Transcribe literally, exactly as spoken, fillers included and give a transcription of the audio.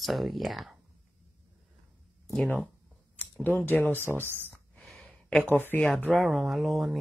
So yeah, you know, don't jealous us. Ẹ kàn fi àdúrà ràn wá lọ́wọ́ ni.